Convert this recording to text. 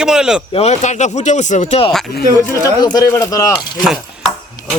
কেমন হলো? আমার কাঠটা ফুটে উঠছে, বুঝছো? ওই জিনিসটা বুঝতে বেটা তোরা।